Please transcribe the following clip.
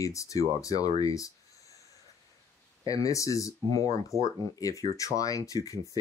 Two auxiliaries. And this is more important if you're trying to configure.